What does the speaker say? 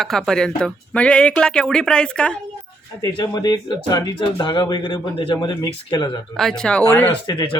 लाखापर्यंत म्हणजे 1 लाख एवढी प्राइस का? त्याच्यामध्ये एक चांदीचा धागा वगैरे पण त्याच्यामध्ये मिक्स केला जातो. तार असते त्याच्या.